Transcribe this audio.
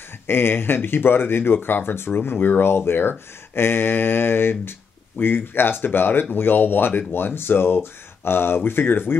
And he brought it into a conference room, and we were all there. And we asked about it, and we all wanted one. So we figured if we